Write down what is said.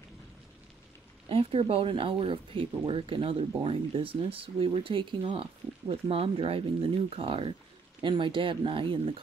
After about an hour of paperwork and other boring business, we were taking off, with Mom driving the new car and my dad and I in the